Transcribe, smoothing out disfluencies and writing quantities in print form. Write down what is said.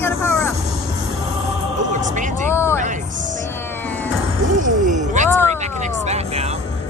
Got a power up. Ooh, expanding. Oh, nice. Expand. Ooh, that's great. That connects that now.